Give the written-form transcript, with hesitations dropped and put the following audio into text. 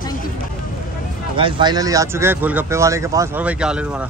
तो guys finally आ चुके हैं गोलगप्पे वाले के पास। और भाई क्या हाल है तुम्हारा?